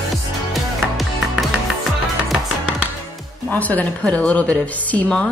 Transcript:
I'm also gonna put a little bit of sea moss.